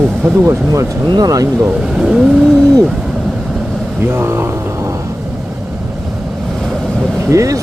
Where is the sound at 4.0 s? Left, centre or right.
Right.